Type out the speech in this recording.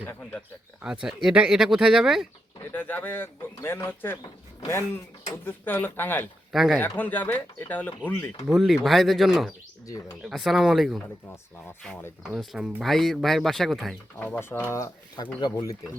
এখন যাচ্ছে একটা। আচ্ছা, এটা এটা কোথায় যাবে? এটা যাবে মেন হচ্ছে, মেন উদ্দেশ্য হলো টাঙ্গাইল। টাঙ্গাইল। এখন যাবে এটা হলো ভুল্লি। ভুল্লি ভাইদের জন্য। জি ভাই। আসসালামু আলাইকুম। ওয়ালাইকুম আসসালাম। আসসালামু আলাইকুম। আসসালাম। ভাইয়ের বাসা কোথায়? আমার বাসা ঠাকুরগাঁ ভুল্লিতে।